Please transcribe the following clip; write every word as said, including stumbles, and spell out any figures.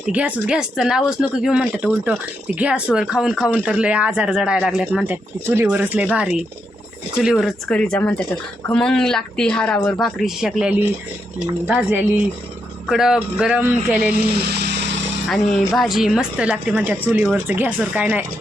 ते गॅस गॅसचं नावच नको घेऊ म्हणतात. उलटं ते गॅसवर खाऊन खाऊन तर लय आजार जडायला लागल्यात म्हणतात. ते चुलीवरच लय भारी, चुलीवरच करीचा म्हणतात. खमंग लागते हारावर भाकरी शेकलेली, अं, भाजलेली, कडक गरम केलेली आणि भाजी मस्त लागते म्हणतात चुलीवरचं. गॅसवर काय नाही.